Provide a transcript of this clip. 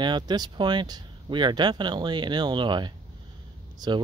Now at this point, we are definitely in Illinois. So